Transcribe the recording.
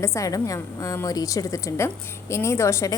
സൈഡും ഞാൻ മൊരിയിച്ചെടുത്തിട്ടുണ്ട്. ഇനി ദോശയുടെ